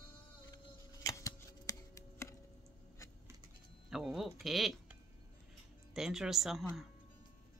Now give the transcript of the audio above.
Oh, okay. Dangerous someone.